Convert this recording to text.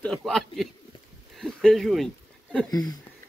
Aqui. Hein, Juninho?